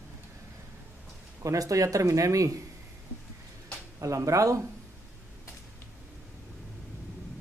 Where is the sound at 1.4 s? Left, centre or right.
Right.